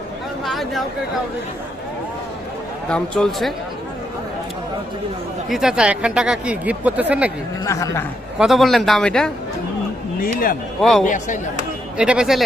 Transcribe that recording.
দাম চলছে। কি চাচা, একখান টাকা কি গিফট করতেছেন নাকি? না না। কত বললেন দাম এটা? নিলাম। ও, এটা বেচাইলেন?